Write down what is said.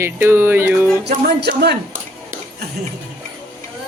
To you. Chaman Chaman.